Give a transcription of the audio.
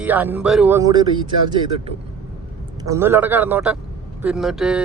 50 രൂപ കൂടി റീചാർജ് ചെയ്തിട്ടു. ഒന്നുമില്ല, അവിടെ കിടന്നോട്ടെ.